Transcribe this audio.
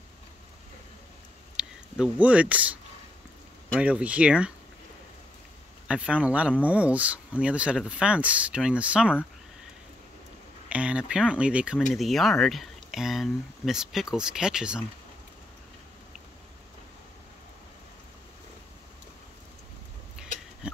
The woods right over here, I found a lot of moles on the other side of the fence during the summer, and apparently they come into the yard and Miss Pickles catches them.